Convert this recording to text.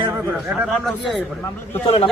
তো চলেন।